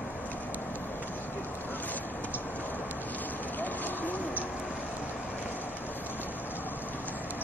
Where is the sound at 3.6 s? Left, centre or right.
Left.